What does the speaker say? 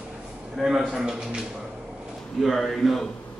It ain't no turn up in here, bro. You already know.